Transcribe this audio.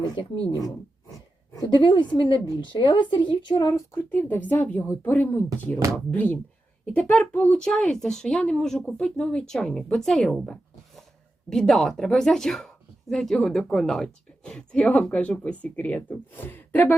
Як мінімум. То дивились ми на більше. Але Сергій вчора розкрутив, да взяв його і поремонтував. Блін. І тепер виходить, що я не можу купити новий чайник, бо цей робить. Біда, треба взяти його доконати. Це я вам кажу по секрету. Треба.